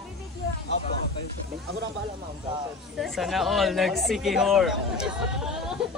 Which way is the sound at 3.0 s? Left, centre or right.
Centre.